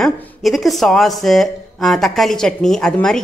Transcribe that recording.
இதுக்கு சாஸு, தக்காளி சட்னி அது மாதிரி.